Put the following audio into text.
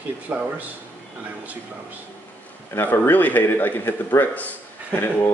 Hit flowers, and I will see flowers. And if I really hate it, I can hit the bricks, and it will.